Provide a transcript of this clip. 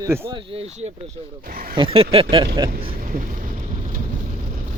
Бачиш, я ще прийшов робити.